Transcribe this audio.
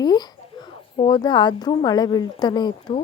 ಹೋದ, ಆದರೂ ಮಳೆ ಬೀಳ್ತಾನೆ ಇತ್ತು.